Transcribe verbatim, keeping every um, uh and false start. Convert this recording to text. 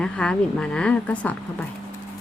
นะคะ บิดมานะแล้วก็สอดเข้าไป